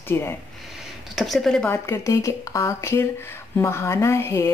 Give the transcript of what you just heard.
रहें। तो सबसे पहले बात करते हैं कि आखिर महाना हेयर।